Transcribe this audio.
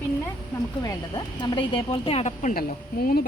പിന്നെ നമുക്ക് വേണ്ടത് നമ്മുടെ ഇതേപോലത്തെ അടപ്പുണ്ടല്ലോ, 3.